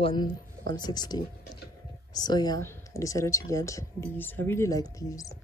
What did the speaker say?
160. So yeah, I decided to get these. I really like these.